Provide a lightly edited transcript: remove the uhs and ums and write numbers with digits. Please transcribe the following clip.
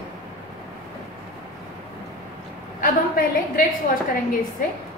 अब हम पहले ग्रेप्स वॉश करेंगे इससे।